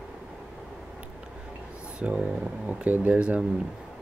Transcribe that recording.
So okay, there's.